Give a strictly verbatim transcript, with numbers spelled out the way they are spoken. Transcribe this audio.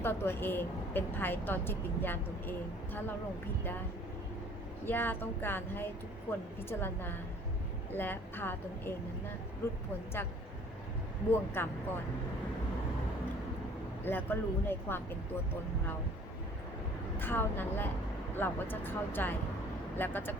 ต่อตัวเอง เป็นภัยต่อจิตวิญญาณตนเอง ถ้าเราหลงผิดได้ ย่าต้องการให้ทุกคนพิจารณา และพาตนเองนั้นนะหลุดพ้นจากบ่วงกรรมก่อน แล้วก็รู้ในความเป็นตัวตนของเรา เท่านั้นแหละเราก็จะเข้าใจ แล้วก็จะ